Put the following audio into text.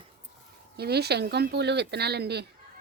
ఇవి శంఖం పూలు విత్తనాలండి.